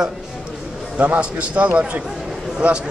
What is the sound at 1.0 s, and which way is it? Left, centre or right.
A man's voice, right.